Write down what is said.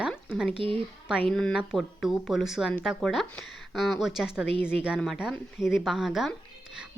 మనకి పైనున్న పొట్టు పొలుసు అంతా కూడా వచ్చేస్తుంది ఈజీగా అనమాట. ఇది బాగా.